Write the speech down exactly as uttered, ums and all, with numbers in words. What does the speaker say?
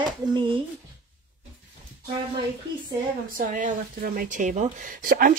Let me grab my adhesive. I'm sorry, I left it on my table. So I'm